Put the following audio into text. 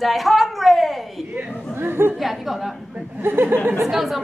Day hungry! Yeah, have you got that? Skulls on.